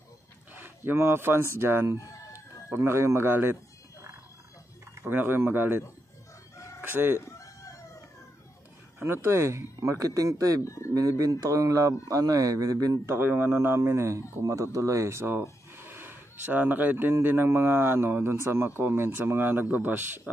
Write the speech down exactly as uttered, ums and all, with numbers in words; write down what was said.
Yung mga fans dyan, huwag na kayong magalit. Huwag na kayong magalit. Kasi ano to eh, marketing to eh. Binibenta ko yung lab, ano eh, binibenta ko yung ano namin eh, kung matutuloy. So sa nakaintindi ng mga ano dun sa mga comment, sa mga nagbabash.